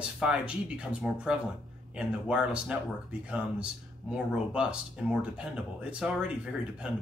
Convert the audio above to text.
As 5G becomes more prevalent and the wireless network becomes more robust and more dependable, it's already very dependable.